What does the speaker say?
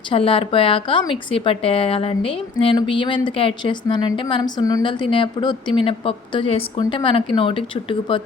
చల్లారిపోయాక mixie పట్టేయాలండి. నేను బియ్యం ఎందుకు యాడ్ చేస్తున్నానంటే మనం సున్నుండలు తినేటప్పుడు ఉత్తి మినపప్పుతో చేసుకుంటే మనకి నోటికి చుట్టుకుపోతుంది.